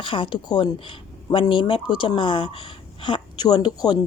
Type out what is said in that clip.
คะทุกคน วันนี้แม่ปุ๊จะมา ชวนทุกคน